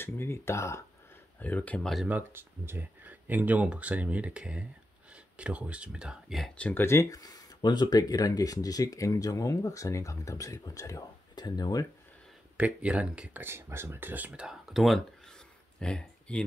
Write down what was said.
측면이 있다. 이렇게 마지막 이제 앵정호 박사님이 이렇게 기록하고 있습니다. 예, 지금까지 원소 111개 신지식 앵정홍 박사님 강담서 일본 자료에 대한 내용을 111개까지 말씀을 드렸습니다. 그동안 이